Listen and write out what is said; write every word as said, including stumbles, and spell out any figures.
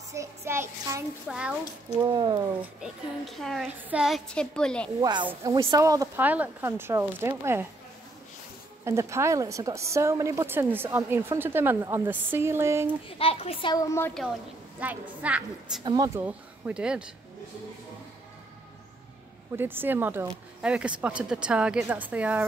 Six, eight, ten, twelve. Whoa. It can carry thirty bullets. Wow. And we saw all the pilot controls, didn't we? And the pilots have got so many buttons on in front of them and on the ceiling. Like we saw a model, like that. A model? We did. We did see a model. Erica spotted the target, that's the R.